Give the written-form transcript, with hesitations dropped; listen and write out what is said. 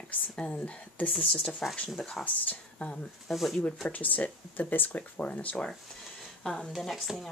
And this is just a fraction of the cost of what you would purchase it, the Bisquick, for in the store. The next thing